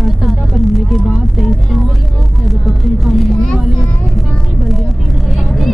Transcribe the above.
चारसद्दा पर हमले के बाद 23 जनवरी को खैबर पख्तूनख्वा में होने वाले ज़िमनी बल्दियाती।